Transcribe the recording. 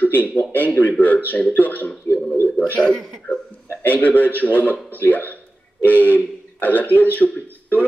פשוטים, כמו Angry Birds, שאני בטוח שאתה מכיר, למשל, Angry Birds שהוא מאוד מצליח. אז לדעתי איזשהו פיצול.